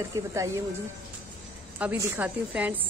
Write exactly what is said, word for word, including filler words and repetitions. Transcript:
करके बताइए मुझे। अभी दिखाती हूँ फ्रेंड्स।